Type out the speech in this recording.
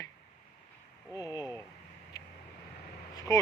โอ้